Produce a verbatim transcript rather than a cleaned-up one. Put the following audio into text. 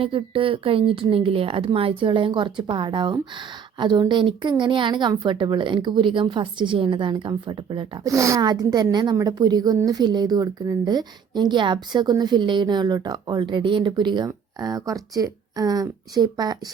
ഇട്ട് കഴിഞ്ഞിട്ടുണ്ടെങ്കിലേ അത് മായ്ച്ചു കളയാൻ കുറച്ച് പാടാവും. അതുകൊണ്ട് എനിക്ക് ഇങ്ങനെയാണ് കംഫർട്ടബിൾ. എനിക്ക് പുരികം ഫസ്റ്റ് ചെയ്യണതാണ് കംഫർട്ടബിൾ കേട്ടോ. അപ്പോൾ ഞാൻ ആദ്യം തന്നെ നമ്മുടെ പുരികം ഒന്ന് ഫില്ല് ചെയ്ത് കൊടുക്കുന്നുണ്ട്. ഞാൻ ഗ്യാപ്സൊക്കെ ഒന്ന് ഫില്ല് ചെയ്യണേ ഉള്ളൂ കേട്ടോ. ഓൾറെഡി എന്റെ പുരികം കുറച്ച് ഷേപ്പ്.